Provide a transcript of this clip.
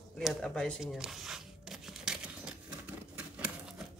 Lihat apa isinya.